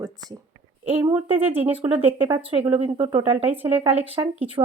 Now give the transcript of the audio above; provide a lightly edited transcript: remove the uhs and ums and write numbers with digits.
করছি। এই মুহূর্তে যে জিনিসগুলো দেখতে পাচ্ছ এগুলো কিন্তু টোটালটাই ছেলের কালেকশান। কিছু।